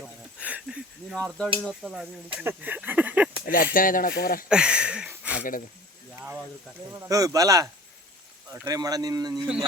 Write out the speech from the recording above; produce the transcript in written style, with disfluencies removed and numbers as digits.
ನೀನು ಅರ್ಧ ಅಡಿ ಹೊತ್ತಲ್ಲ, ಅದು. ಅಲ್ಲಿ ಹತ್ತನೇ ಐತಣ್ಣ ಕುಮಾರ ಆ ಕಡೆದು. ಯಾವಾದ್ರೂ ಕಷ್ಟ. ಬಲ ಟ್ರೈ ಮಾಡ ನಿನ್ನ. ನೀನ್.